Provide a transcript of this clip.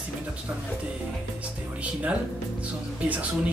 Vestimenta totalmente original, son piezas únicas.